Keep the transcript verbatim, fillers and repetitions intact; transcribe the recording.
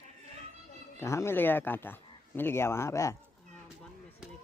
कहाँ मिल गया कांटा? मिल गया वहाँ पे। हाँ, वन में से।